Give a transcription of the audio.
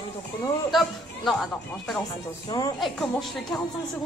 Ton chrono. Top. Non, attends, non, je pas lancé. Attention. Eh, comment je fais 45 secondes?